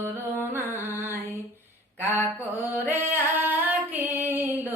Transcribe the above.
নাই, কাকরে আখিল।